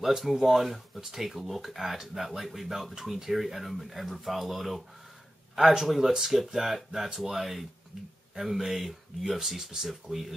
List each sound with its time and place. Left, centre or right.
0.0 s speech: centre